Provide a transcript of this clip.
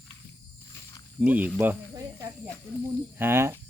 มีอีกบ่ ฮะ